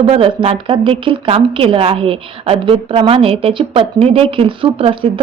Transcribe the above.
बरोबरच नाटकात देखील काम केलं आहे. अद्वैतप्रमाणे त्याची पत्नी देखील सुप्रसिद्ध.